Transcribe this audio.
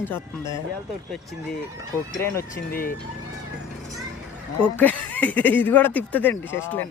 నుంచి వస్తుంది. తొట్టి వచ్చింది, కొక్రేన్ వచ్చింది. కుక్క ఇది కూడా తిప్పుతుందండి షెస్ట్లని.